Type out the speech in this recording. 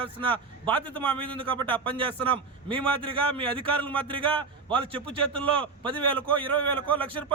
బాధ్యత మా మీద ఉంది కాబట్టి ఆ పని చేస్తున్నాం. మీ మాదిరిగా, మీ అధికారుల మాదిరిగా వాళ్ళు చెప్పు చేతుల్లో 10,000కో 20,000కో 1,00,000 రూపాయలు.